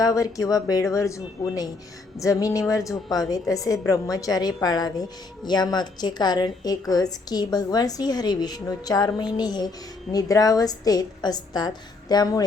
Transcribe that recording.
किंवा बेडवर झोपू नये, जमिनीवर झोपावे, तसेच ब्रह्मचर्य पाळावे. यामागचे कारण एकच की भगवान श्री हरिविष्णू 4 महिने हे निद्रावस्थेत असतात, त्यामुळे.